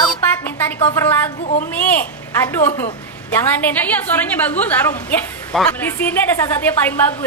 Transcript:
Empat, minta di cover lagu Umi. Aduh, jangan deh. Ya, iya, suaranya bagus, Arum. Ya. Di sini ada salah satu yang paling bagus.